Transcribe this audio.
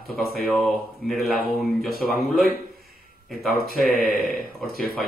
Tokau zaio nire lagun Joseba Anguloi, eta hortxe joa.